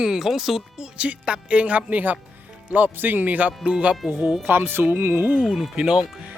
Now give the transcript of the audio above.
ของสูตรอุชิตัดเองครับนี่ครับ รอบซิ่งนี่ครับดูครับโอ้โหความสูงโอ้โหพี่น้อง